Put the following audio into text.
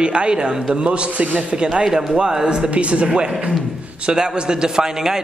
Item, the most significant item was the pieces of wick. So that was the defining item.